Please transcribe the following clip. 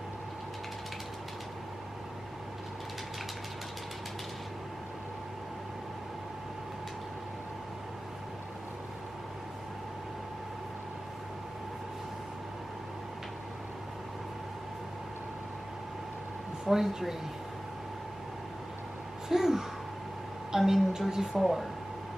43. Phew. I mean 34.